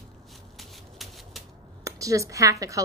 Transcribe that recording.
To just pack the color.